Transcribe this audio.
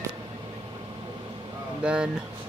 And then